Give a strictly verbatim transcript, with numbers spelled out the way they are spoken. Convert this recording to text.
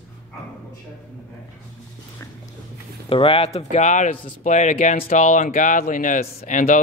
I'm gonna go check in the back. The wrath of God is displayed against all ungodliness and those.